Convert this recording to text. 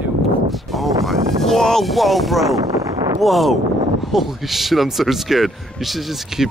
Oh my, whoa, whoa, bro. Whoa. Holy shit, I'm so scared. You should just keep